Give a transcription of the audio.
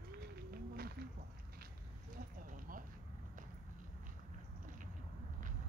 Vengono fin qua. Oramai.